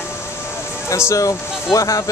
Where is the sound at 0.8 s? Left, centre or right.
Left.